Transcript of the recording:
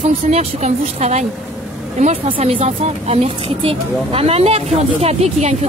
Fonctionnaire, je suis comme vous, je travaille. Et moi, je pense à mes enfants, à mes retraités, à ma mère qui est handicapée, qui gagne que